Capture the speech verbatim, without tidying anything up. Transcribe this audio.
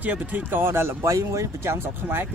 ជាពិធីករដែលល្បីមួយប្រចាំស្រុកខ្មែរ។